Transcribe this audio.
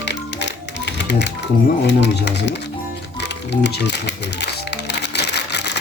Kinetik kumla oynamayacağın zaman bunun içerisine koyacaksın.